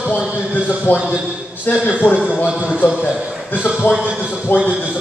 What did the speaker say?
Disappointed, disappointed. Stamp your foot if you want to, it's okay. Disappointed, disappointed, disappointed.